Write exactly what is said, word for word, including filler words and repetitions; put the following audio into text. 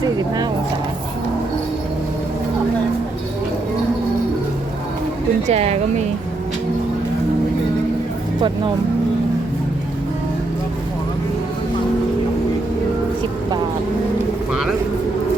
สี่สิบห้าองศา กุญแจก็มี ขวดนม สิบบาท มาแล้ว